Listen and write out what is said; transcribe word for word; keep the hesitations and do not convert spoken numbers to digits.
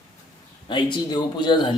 आईची देवपूजा झाली.